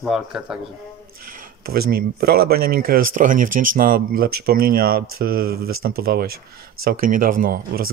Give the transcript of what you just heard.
Walkę także. Powiedz mi, rola Beniaminka jest trochę niewdzięczna. Dla przypomnienia, ty występowałeś całkiem niedawno w